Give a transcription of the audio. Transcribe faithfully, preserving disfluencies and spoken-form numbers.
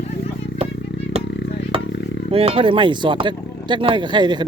ไม่งั้นพอได้ไม่สอดจักจักหน่อยก็ใครได้.